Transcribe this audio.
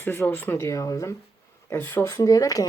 Süs olsun diye aldım. Yani süs olsun diye derken.